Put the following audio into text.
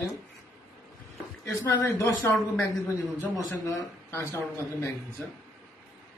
यसमा चाहिँ 10 राउन्डको म्याग्नेट पनि हुन्छ, मसँग 5 राउन्डको मात्रै म्याग्नेट छ।